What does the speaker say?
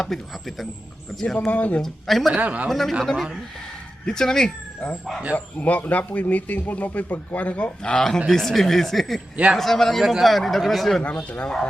Hapit, hapit ang Di pa mama niyo? Ay, man nami, man nami. Dito nami. Ah, na po meeting po, mo po pagkuan ako. Ah, busy, busy. Yeah. Ano sama lang imong kan inaugurasyon? Salamat, salamat.